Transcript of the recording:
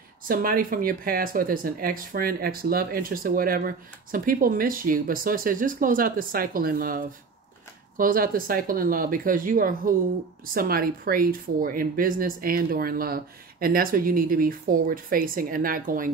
Somebody from your past, whether it's an ex-friend, ex-love interest or whatever, some people miss you. But Source says, just close out the cycle in love. Close out the cycle in love, because you are who somebody prayed for in business and or in love. And that's where you need to be forward facing and not going